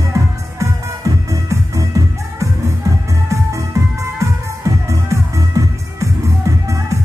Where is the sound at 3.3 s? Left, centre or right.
Right.